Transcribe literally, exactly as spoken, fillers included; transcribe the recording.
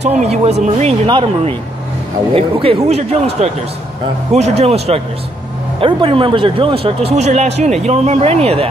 Told me you was a Marine. You're not a Marine. I was. Okay, who was your drill instructors? Huh? Who was your drill instructors? Everybody remembers their drill instructors. Who was your last unit? You don't remember any of that.